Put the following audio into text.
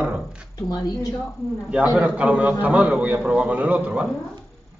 Tú me has dicho. Ya, pero es que a lo mejor está mal, lo voy a probar con el otro, ¿vale?